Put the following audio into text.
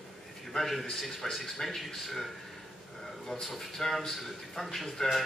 If you imagine this 6 by 6 matrix, lots of terms, elliptic functions there.